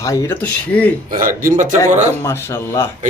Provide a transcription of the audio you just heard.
ভাই এটা তো সেই। হ্যাঁ, ডিম বাচ্চা করা। একদম মাশাআল্লাহ।